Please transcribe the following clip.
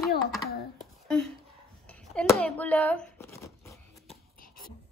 Miocă. În regulă.